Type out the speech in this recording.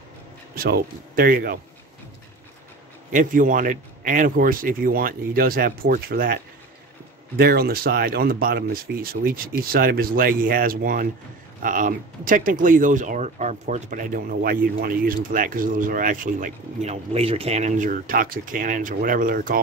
So there you go. If you want it. And of course, if you want, he does have ports for that there on the side, on the bottom of his feet. So each side of his leg, he has one. Technically, those are ports, but I don't know why you'd want to use them for that, because those are actually like, you know, laser cannons or toxic cannons or whatever they're called.